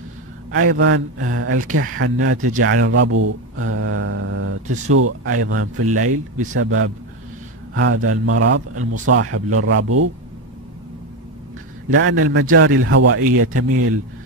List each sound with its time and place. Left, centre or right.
0.6 s speech: right
11.9 s speech: right